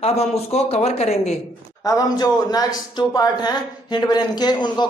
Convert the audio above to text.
अब हम उसको कवर करेंगे। अब हम जो next to part हैं हिंड ब्रेन के उनको